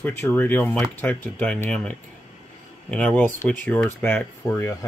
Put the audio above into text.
Switch your radio mic type to dynamic, and I will switch yours back for you.